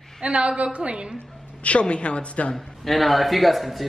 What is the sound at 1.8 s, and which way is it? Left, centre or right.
Speech, left.